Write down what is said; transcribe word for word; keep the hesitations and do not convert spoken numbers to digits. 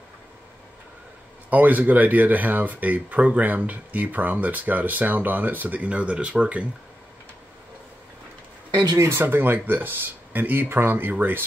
Always a good idea to have a programmed EEPROM that's got a sound on it so that you know that it's working. And you need something like this, an EEPROM eraser.